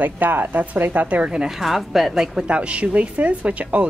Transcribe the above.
Like that. That's what I thought they were gonna have, but like without shoelaces, which, oh,